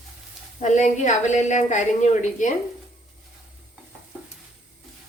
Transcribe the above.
അല്ലെങ്കിൽ അവലെല്ലാം കരിഞ്ഞു പിടിക്കും.